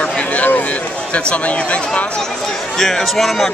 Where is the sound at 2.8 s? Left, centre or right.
Centre.